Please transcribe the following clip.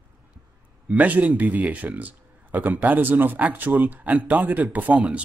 Measuring deviations, a comparison of actual and targeted performance.